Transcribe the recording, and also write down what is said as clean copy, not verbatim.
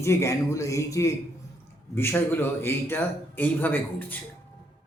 যে জ্ঞানগুলো, এই যে বিষয়গুলো, এইটা এইভাবে ঘুরছে।